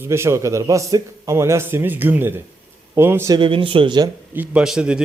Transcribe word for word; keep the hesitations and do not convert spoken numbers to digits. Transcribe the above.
beş hava kadar bastık ama lastiğimiz gümledi. Onun sebebini söyleyeceğim. İlk başta dediğim